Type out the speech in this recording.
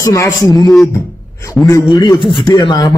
Na-asụ unu n'obu, unu ewere efufute ya n'ama.